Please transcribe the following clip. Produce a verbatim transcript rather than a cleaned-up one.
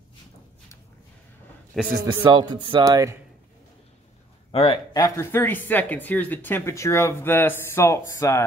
This is the salted side. All right, after thirty seconds, here's the temperature of the salt side.